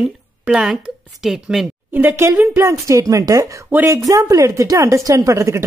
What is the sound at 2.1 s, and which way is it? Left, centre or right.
Speech, right.